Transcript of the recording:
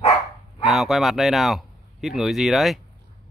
Nào quay mặt đây nào. Hít ngửi gì đấy?